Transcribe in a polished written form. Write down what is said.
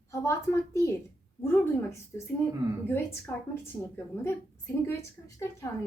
Hava atmak değil, gurur duymak istiyor. Seni göğe çıkartmak için yapıyor bunu ve seni göğe çıkartırken kendini